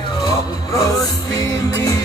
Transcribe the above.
Oprosti mi.